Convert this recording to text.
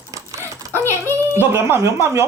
O nie, nie, nie. Dobra, mam ją, mam ją.